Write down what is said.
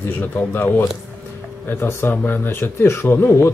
Digital, да, вот. Это самое, значит, и что? Ну вот.